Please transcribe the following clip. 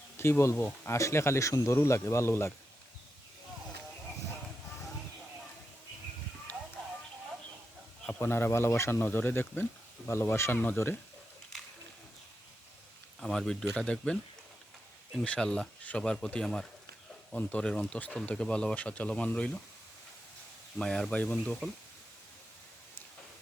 কি বলবো, আসলে খালি সুন্দরও লাগে, ভালো লাগে। আপনারা ভালোবাসার নজরে দেখবেন, ভালোবাসার নজরে আমার ভিডিওটা দেখবেন ইনশাল্লাহ। সবার প্রতি আমার অন্তরের অন্তঃস্থল থেকে ভালোবাসা চলমান রইল। মায়ার ভাই বন্ধু হল।